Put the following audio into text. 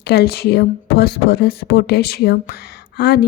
Calcium, phosphorus, potassium आणि.